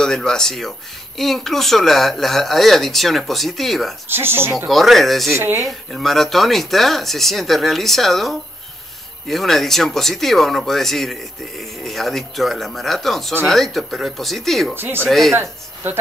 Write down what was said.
Del vacío. Incluso hay adicciones positivas, como correr, es decir, el maratonista se siente realizado y es una adicción positiva. Uno puede decir, es adicto a la maratón, son adictos, pero es positivo para él.